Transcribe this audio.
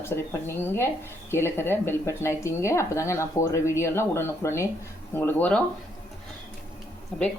Subscribe பண்ணிங்க, கீழே இருக்கிற பெல் பட்டன் அழுத்திங்க. அப்போ தாங்க நான் போடுற வீடியோலாம் உடனுக்குடனே உங்களுக்கு வரும். அப்படியே.